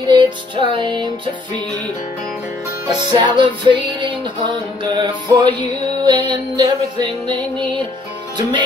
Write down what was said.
It's time to feed a salivating hunger for you and everything they need to make.